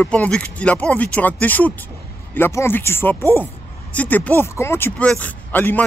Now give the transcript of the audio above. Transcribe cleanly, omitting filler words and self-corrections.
Il a pas envie que tu rates tes shoots. Il a pas envie que tu sois pauvre. Si tu es pauvre, comment tu peux être à l'image?